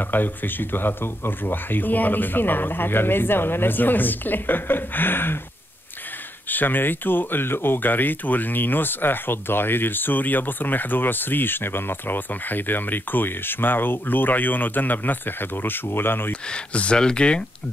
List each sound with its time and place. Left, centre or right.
0.0 s speech: left
6.5 s speech: left
16.3 s speech: left